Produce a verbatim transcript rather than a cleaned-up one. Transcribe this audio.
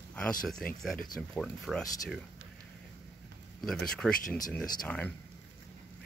I also think that it's important for us to live as Christians in this time.